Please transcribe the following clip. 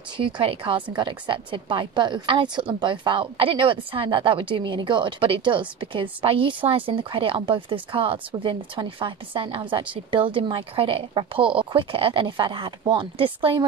two credit cards and got accepted by both, and I took them both out. I didn't know at the time that that would do me any good, but it does, because by utilising the credit on both those cards within the 25%, I was actually building my credit rapport quicker than if I'd had one. Disclaimer